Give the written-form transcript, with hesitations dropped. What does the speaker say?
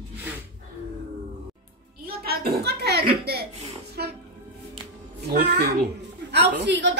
이거 다 똑같아야 된대. 3. 이거 어떻게 이거? 아, 혹시 이거.